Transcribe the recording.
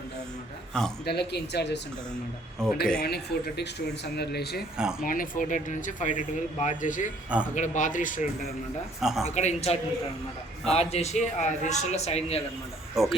ఉంటారు అనమాట. దానికి ఇన్ఛార్జెస్ ఉంటారు అనమాట. అంటే మార్నింగ్ 4:30కి స్టూడెంట్స్ అందరు లేచి, మార్నింగ్ 4:30 నుంచి 5:30 వరకు బాత్ చేసి, అక్కడ బాత్ రిజిస్టర్ ఉంటారు అనమాట. అక్కడ ఇన్ఛార్జ్ ఉంటారు అనమాట. బాత్ చేసి ఆ రిజిస్టర్లో సైన్ చేయాలన్నమాట.